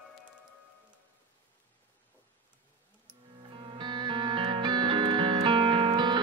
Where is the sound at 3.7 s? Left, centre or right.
Centre.